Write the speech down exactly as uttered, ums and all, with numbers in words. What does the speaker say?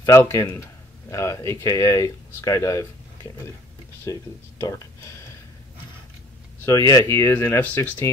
Falcon, uh, A K A Skydive. Can't really see because it's dark. So yeah, he is an F sixteen.